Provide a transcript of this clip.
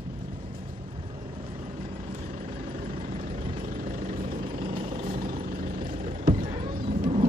(no speech)